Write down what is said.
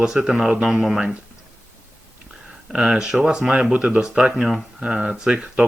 Наголосити на одному моменті, що у вас має бути достатньо цих.